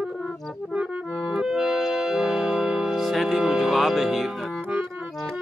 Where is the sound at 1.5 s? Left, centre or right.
Centre.